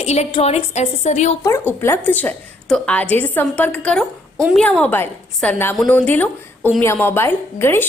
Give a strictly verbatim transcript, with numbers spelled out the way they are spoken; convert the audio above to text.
Electronics એસેસરીઓ પણ ઉપલબ્ધ છે. તો આજે જ સંપર્ક કરો ઉમિયા મોબાઈલ. સરનામું નોંધી લો, ઉમિયા મોબાઈલ, ગણેશ.